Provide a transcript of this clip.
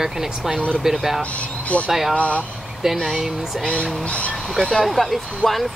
Can explain a little bit about what they are, their names, and we'll go So I've got this wonderful